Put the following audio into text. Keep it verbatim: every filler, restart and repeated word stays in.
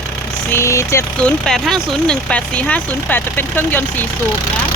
สี่เจ็ดศูนย์แปดห้าศูนย์หนึ่งแปดสี่ห้าศูนย์แปด จะเป็นเครื่องยนต์สี่สูบนะ